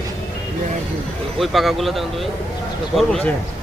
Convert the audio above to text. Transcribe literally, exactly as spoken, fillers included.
ওই পাকাগুলো তখন তুমি? বলছে।